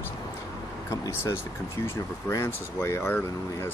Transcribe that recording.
The company says the confusion over grants is why Ireland only has